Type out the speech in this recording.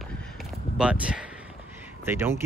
But they don't